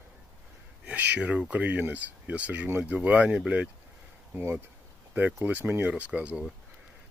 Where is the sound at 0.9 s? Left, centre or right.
Right.